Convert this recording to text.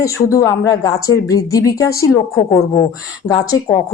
শুধু আমরা গাছের বৃদ্ধি বিকাশই লক্ষ্য করব। গাছে কখন।